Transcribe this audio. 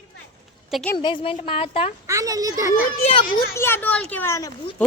તો કેમ બેઝમેન્ટમાં હતા? આને લીધા ભૂતિયા, ભૂતિયા ડોલ કહેવાય આને, ભૂતિયા.